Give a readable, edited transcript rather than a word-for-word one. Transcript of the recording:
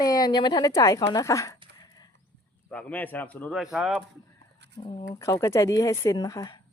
นยังไม่ทันได้จ่ายเขานะคะ ฝากแม่สนับสนุนด้วยครับ โอ้เขาก็ใจดีให้เซ็นนะคะ